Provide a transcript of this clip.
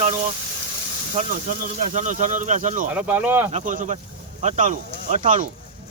96, 96, 96 રૂપિયા, 96, 96 રૂપિયા, 96. હાલો બાલો. નાખો છો ભાઈ. 97, 98.